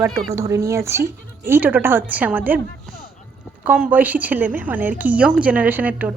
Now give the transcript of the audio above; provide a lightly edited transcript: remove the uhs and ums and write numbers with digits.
টোটো ধরে নিয়েছি। এই টোটোটা হচ্ছে আমাদের কম বয়সী ছেলে মেয়ে, মানে আর কি ইয়ং জেনারেশনের টোটো।